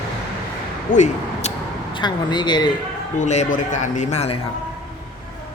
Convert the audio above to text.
อุ้ย ช่างคนนี้แกดูแลบริการดีมากเลยครับ